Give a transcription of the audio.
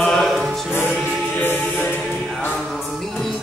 I'm gonna